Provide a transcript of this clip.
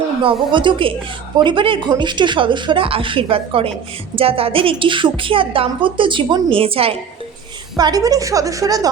নববধূকে পরিবারের ঘনিষ্ঠ সদস্যরা আশীর্বাদ করেন, যা তাদের একটি সুখী আর দাম্পত্য জীবন নিয়ে যায়। পারিবারিক সদস্যরা।